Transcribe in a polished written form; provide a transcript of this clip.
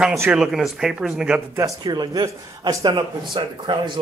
Crown's here looking at his papers, and they got the desk here like this. I stand up beside the Crown. He's